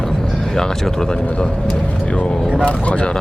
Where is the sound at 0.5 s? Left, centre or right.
Centre.